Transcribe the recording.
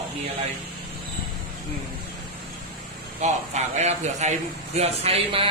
มีอะไร ก็ฝากไว้ครับเผื่อใครมา